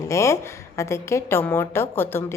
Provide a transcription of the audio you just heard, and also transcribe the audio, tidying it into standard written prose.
ಅದಕ್ಕೆ ಟೊಮೊಟೊ, ಕೊತ್ತಂಬರಿ.